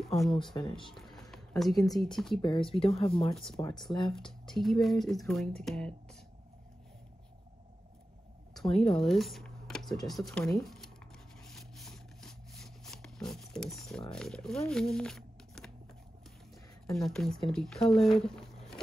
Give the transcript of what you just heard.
Almost finished. As you can see, Tiki Bears, we don't have much spots left. Tiki Bears is going to get $20, so just a 20. That's gonna slide right in, and nothing's gonna be colored.